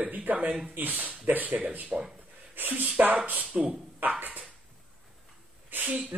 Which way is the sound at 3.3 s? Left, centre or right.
Right.